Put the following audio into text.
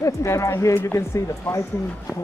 Then right here you can see the fighting.